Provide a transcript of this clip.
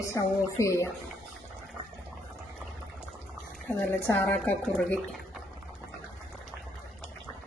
Stove off ചെയ്യാം. നല്ല ചാറൊക്കെ കുറുകി.